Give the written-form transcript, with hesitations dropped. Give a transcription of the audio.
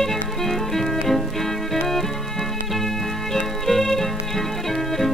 (no speech)